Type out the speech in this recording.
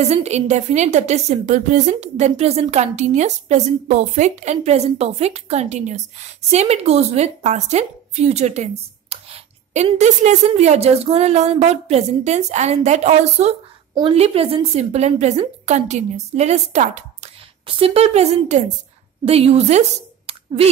Present indefinite, that is simple present, then present continuous, present perfect and present perfect continuous. Same it goes with past and future tense. In this lesson we are just going to learn about present tense, and in that also only present simple and present continuous. Let us start. Simple present tense. The uses. We